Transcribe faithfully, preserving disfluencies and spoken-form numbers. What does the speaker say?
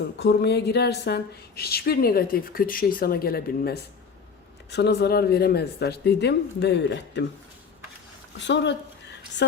Korumaya girersen hiçbir negatif, kötü şey sana gelebilmez. Sana zarar veremezler dedim ve öğrettim. Sonra.